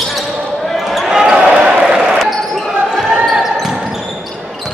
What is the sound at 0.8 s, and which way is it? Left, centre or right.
Basketball bounce, centre.